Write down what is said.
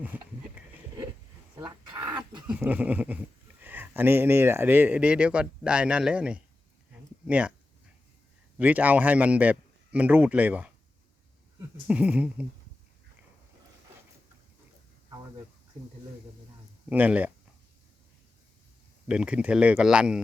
สลักขาด อันนี้นี่เดี๋ยวก็ได้นั่นแล้วนี่ เนี่ย หรือจะเอาให้มันแบบมันรูดเลยวะ เอาไว้แบบขึ้นเทรลเลอร์ก็ไม่ได้ นั่นแหละ เดินขึ้นเทรลเลอร์ก็ลั่น